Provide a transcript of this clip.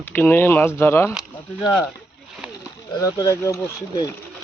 কিনে মাছ ধরা। এটা তোর একদম বসি দেই।